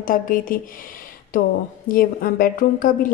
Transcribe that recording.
थक गई थी। तो ये बेडरूम का भी।